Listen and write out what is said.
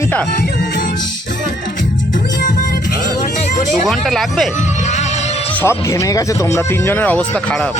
2 ঘন্টা লাগবে? সব ঘেমে গেছে, তোমরা তিনজনের অবস্থা খারাপ।